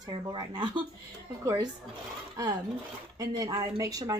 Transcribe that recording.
Terrible right now, of course. And then I make sure my